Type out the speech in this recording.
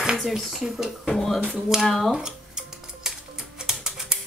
These are super cool as well.